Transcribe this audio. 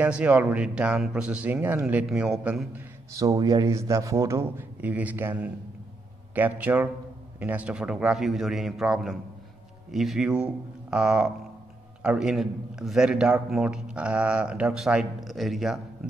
Can see already done processing, and let me open. So here is the photo. You guys can capture in astrophotography without any problem. If you are in a very dark mode, dark side area,